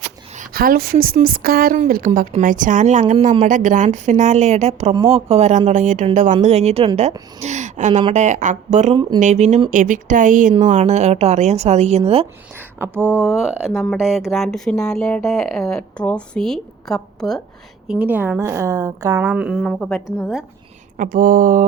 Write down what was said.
Hello friends, നമസ്കാരം. Welcome back to my channel. അങ്ങനെ നമ്മുടെ ഗ്രാൻഡ് ഫിനാലയുടെ പ്രൊമോ ഒക്കെ വരാൻ തുടങ്ങിയിട്ടുണ്ട്, വന്നു കഴിഞ്ഞിട്ടുണ്ട്. നമ്മുടെ അക്ബറും നെവിനും എവിക്റ്റായി എന്നുമാണ് കേട്ടോ അറിയാൻ സാധിക്കുന്നത്. അപ്പോൾ നമ്മുടെ ഗ്രാൻഡ് ഫിനാലയുടെ ട്രോഫി കപ്പ് ഇങ്ങനെയാണ് കാണാൻ നമുക്ക് പറ്റുന്നത്. അപ്പോൾ.